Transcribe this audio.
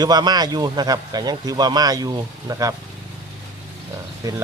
อว่ามาอยู่นะครับก็ยังถือว่ามาอยู่นะครับ เป็น